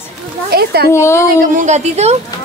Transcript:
Esta, que tiene como un gatito.